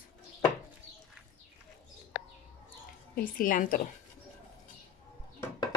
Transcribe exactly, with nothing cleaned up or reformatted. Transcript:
El cilantro.